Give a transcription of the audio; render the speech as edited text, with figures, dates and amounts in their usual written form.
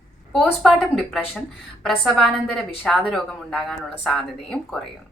Postpartum depression, പ്രസവാനന്തര വിഷാദ രോഗം ഉണ്ടാകാനുള്ള സാധ്യതയും കുറയുന്നു.